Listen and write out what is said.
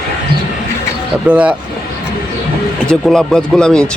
আপনারা এই যে গোলাপ গাছগুলো আমি।